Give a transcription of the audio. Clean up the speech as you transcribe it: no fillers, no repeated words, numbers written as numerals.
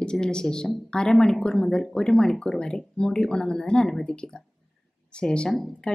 പ്പിച്ചതിന് ശേഷം അരമണിക്കൂർ മുതൽ ഒരു മണിക്കൂർ വരെ മുടി ഉണങ്ങുന്നതിന് അനുവദിക്കുക. ശേഷം.